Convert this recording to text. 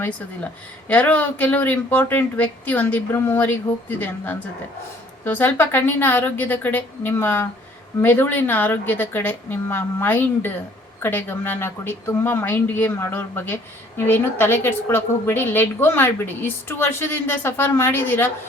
ವಹಿಸೋದಿಲ್ಲ. ಯಾರೋ ಕೆಲವರು ಇಂಪಾರ್ಟೆಂಟ್ ವ್ಯಕ್ತಿ ಒಂದಿಬ್ಬರು ಮೂವರಿಗೆ ಹೋಗ್ತಿದೆ ಅಂತ ಅನಿಸುತ್ತೆ. ಸೊ ಸ್ವಲ್ಪ ಕಣ್ಣಿನ ಆರೋಗ್ಯದ ಕಡೆ, ನಿಮ್ಮ ಮೆದುಳಿನ ಆರೋಗ್ಯದ ಕಡೆ, ನಿಮ್ಮ ಮೈಂಡ್ ಕಡೆ ಗಮನನ ಕೊಡಿ. ತುಂಬ ಮೈಂಡ್ಗೆ ಮಾಡೋರ ಬಗ್ಗೆ ನೀವೇನು ತಲೆ ಕೆಡ್ಸ್ಕೊಳಕ್ಕೆ ಹೋಗಬೇಡಿ, let go ಮಾಡಿಬಿಡಿ. ಇಷ್ಟು ವರ್ಷದಿಂದ ಸಫರ್ ಮಾಡಿದ್ದೀರಾ.